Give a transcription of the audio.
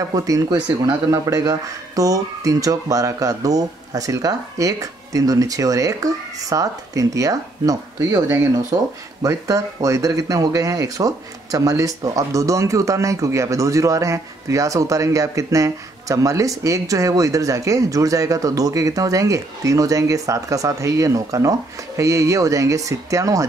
आपको 3 को इससे गुणा करना पड़ेगा, तो 3 चौक 12 का 2 हासिल का 1, 3 दूनी 6 और 1 7, 3 तिया 9, तो ये हो जाएंगे 972। और इधर कितने हो गए हैं 144। तो अब दो दो अंक ही उतारना है क्योंकि यहाँ पे 2 जीरो आ रहे हैं, तो यहाँ से उतारेंगे आप कितने हैं 44, एक जो है वो इधर जाके जुड़ जाएगा, तो 2 के कितने हो जाएंगे 3 हो जाएंगे, 7 का 7 है ये, 9 का 9 है ये हो जाएंगे 97।